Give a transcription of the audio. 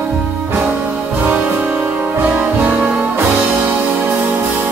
(no speech)